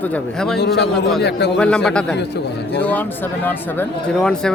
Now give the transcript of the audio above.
যাবে। হ্যাঁ ভাই, ইনশাআল্লাহ দেওয়া যাবে। মোবাইল নাম্বারটা দেন। 01717 017।